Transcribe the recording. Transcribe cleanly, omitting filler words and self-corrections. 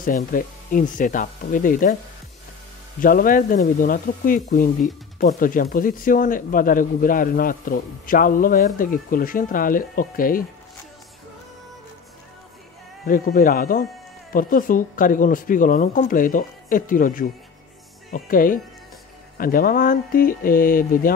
Sempre in setup, vedete? Giallo verde, ne vedo un altro qui, quindi porto già in posizione, vado a recuperare un altro giallo verde che è quello centrale, ok, recuperato, porto su, carico uno spigolo non completo e tiro giù, ok. Andiamo avanti e vediamo.